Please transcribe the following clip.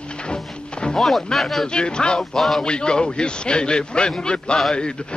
What matters it how far we go, his scaly friend replied.